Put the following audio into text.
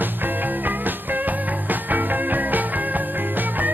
(no speech)